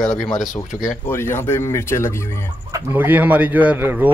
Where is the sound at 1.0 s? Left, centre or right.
Left.